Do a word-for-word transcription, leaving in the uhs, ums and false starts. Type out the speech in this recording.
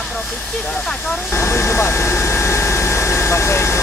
Apropii. Ce să faci? Arunci? Am jumătate.